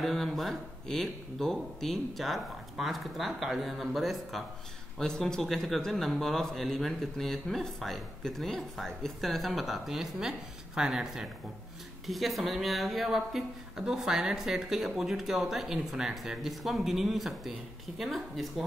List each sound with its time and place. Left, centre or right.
0.0 s speech: centre